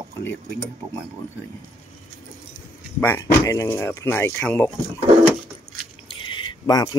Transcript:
កលៀតវិញពុកម៉ែបងប្អូនឃើញបាទហើយនឹងផ្នែកខាងមុខបាទ។